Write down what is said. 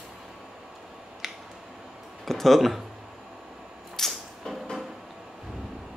Kích thước nè.